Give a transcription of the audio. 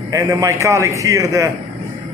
And my colleague here, the